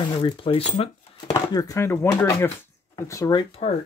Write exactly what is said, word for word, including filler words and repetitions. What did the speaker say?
The replacement, you're kind of wondering if it's the right part.